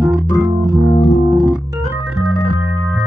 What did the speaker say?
(no speech)